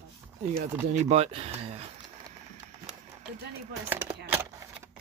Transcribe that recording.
You got the Denny butt. Yeah. The Denny butt is a cat.